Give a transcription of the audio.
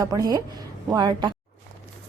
आपण हे वाळत टाक.